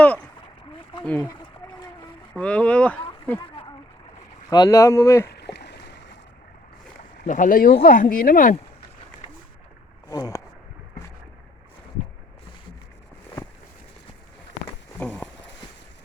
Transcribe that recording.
Wow. Kala mo eh. Nakalayo ka, hindi naman. Oh. Oh.